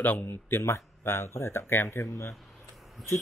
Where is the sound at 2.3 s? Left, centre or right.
Centre.